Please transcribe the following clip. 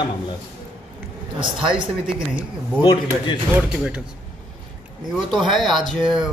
मामला? स्थायी समिति की नहीं, बोर्ड की बैठक। बोर्ड की बैठक नहीं, वो तो है। आज।